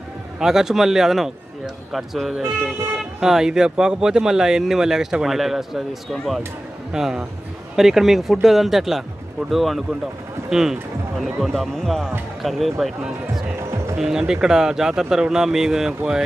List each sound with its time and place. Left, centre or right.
0.4 s a man's voice: centre
6.9 s a man's voice: centre
11.4 s a man's voice: centre
13.6 s music: right
13.9 s speech: centre